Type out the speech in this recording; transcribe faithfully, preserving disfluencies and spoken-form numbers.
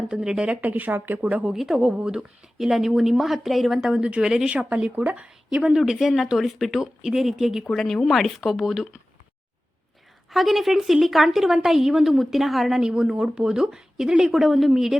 ಅಂತಂದರೆ ಡೈರೆಕ್ಟಾಗಿ ಶಾಪ್ಗೆ ಕೂಡ ಹೋಗಿ ತಗೋಬಹುದು. ಇಲ್ಲ ನೀವು ನಿಮ್ಮ ಹತ್ತಿರ ಇರುವಂಥ ಒಂದು ಜ್ಯುವೆಲರಿ ಶಾಪಲ್ಲಿ ಕೂಡ ಈ ಒಂದು ಡಿಸೈನ್ನ ತೋರಿಸ್ಬಿಟ್ಟು ಇದೇ ರೀತಿಯಾಗಿ ಕೂಡ ನೀವು ಮಾಡಿಸ್ಕೋಬಹುದು. ಹಾಗೆಯೇ ಫ್ರೆಂಡ್ಸ್, ಇಲ್ಲಿ ಕಾಣ್ತಿರುವಂಥ ಈ ಒಂದು ಮುತ್ತಿನ ಹಾರನ ನೀವು ನೋಡ್ಬೋದು. ಇದರಲ್ಲಿ ಕೂಡ ಒಂದು ಮೀಡಿಯಂ.